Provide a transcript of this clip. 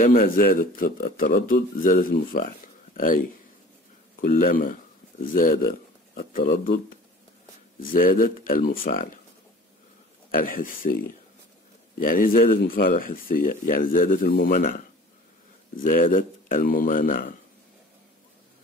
كلما زاد التردد زادت المفاعلة، أي كلما زاد التردد زادت المفاعلة الحسية. يعني إيه زادت المفاعلة الحسية؟ يعني زادت الممانعة، زادت الممانعة.